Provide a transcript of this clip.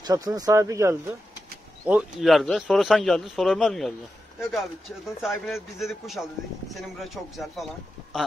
Çatının sahibi geldi. O yerde. Sonra sen geldin. Sonra Ömer mi geldi? Yok abi, çatının sahibine biz dedik kuş al dedik. Senin bura çok güzel falan. Ha.